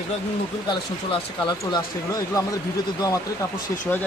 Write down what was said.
এগুলো একদম নতুন কালেকশন চলে আসছে, কালার চলে আসছে। এগুলো আমাদের ভিডিওতে দেওয়া মাত্রই কাপড় শেষ হয়ে যায়।